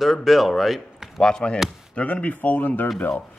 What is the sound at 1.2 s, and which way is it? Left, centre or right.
Speech, centre.